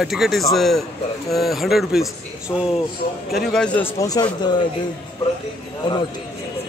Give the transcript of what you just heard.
Ticket is 100 rupees. So can you guys sponsor the or not?